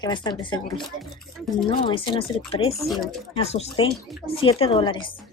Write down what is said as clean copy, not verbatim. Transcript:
Que va a estar de seguro. No, ese no es el precio. Me asusté. $7.